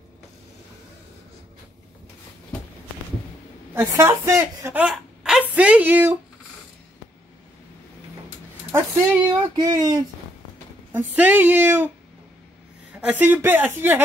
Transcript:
I see you. I see you, Goodies. I see you. I see you. I see your.